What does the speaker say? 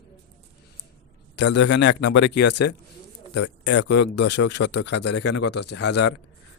তাহলে এখানে 1 নম্বরে কি আছে? তবে একক, দশক, শতক, হাজার। এখানে কত আছে? হাজার।